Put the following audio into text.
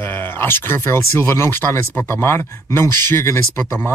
Acho que Rafael Silva não está nesse patamar, não chega nesse patamar.